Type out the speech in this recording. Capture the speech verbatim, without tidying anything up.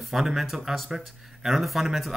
Fundamental aspect, and on the fundamental